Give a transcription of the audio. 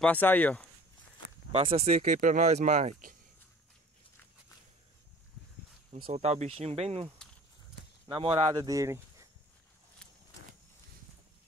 Passa aí, ó. Passa a cerca aí pra nós, Mike. Vamos soltar o bichinho bem no namorada dele.